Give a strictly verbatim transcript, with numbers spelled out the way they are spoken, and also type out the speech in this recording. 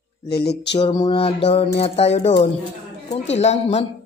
Lilecture muna daw niya tayo doon. Kunti lang man.